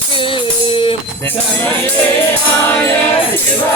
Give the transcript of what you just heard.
செம்மையே ஆய.